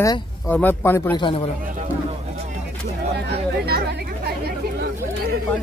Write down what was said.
है और मैं पानी पूरी खाने वाला हूँ।